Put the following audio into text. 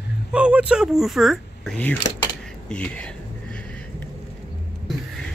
Oh, what's up, Woofer? Are you? Yeah.